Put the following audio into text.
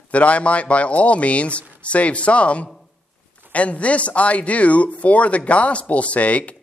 that I might by all means save some. And this I do for the gospel's sake,